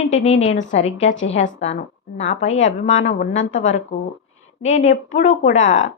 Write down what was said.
అన్నింటినీ నేను సరిగ్గా చేసేస్తాను. నాపై అభిమానం ఉన్నంత వరకు నేను ఎప్పుడూ కూడా.